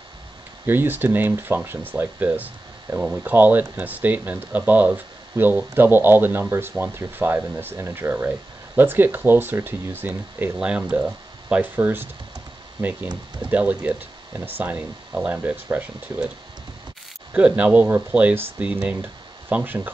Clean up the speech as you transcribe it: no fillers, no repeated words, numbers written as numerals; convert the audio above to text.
You're used to named functions like this, and when we call it in a statement above, we'll double all the numbers 1 through 5 in this integer array. Let's get closer to using a lambda by first making a delegate and assigning a lambda expression to it. Good, now we'll replace the named function call.